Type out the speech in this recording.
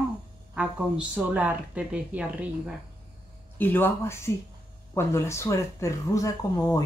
A consolarte desde arriba. Y lo hago así cuando la suerte ruda como hoy.